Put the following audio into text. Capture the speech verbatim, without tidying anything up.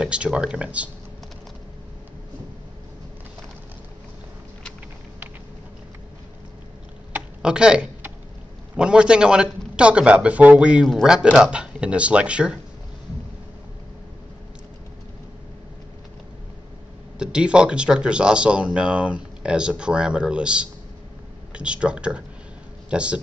Takes two arguments. Okay, one more thing I want to talk about before we wrap it up in this lecture. The default constructor is also known as a parameterless constructor. That's the